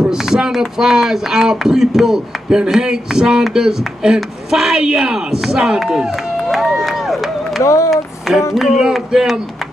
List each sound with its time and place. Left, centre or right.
0.0 s speech: centre
7.6 s speech: left
7.9 s music: centre
8.5 s speech: centre